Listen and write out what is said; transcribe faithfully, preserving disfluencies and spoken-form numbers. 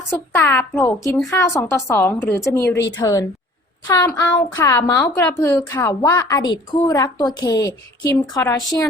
ซุปตาร์โผล่กินข้าว สอง ต่อ สอง หรือจะมี return ทำเอาข่าวเมาส์กระพือข่าวว่าอดีตคู่รักตัวเค คิมคาร์ดาเชียน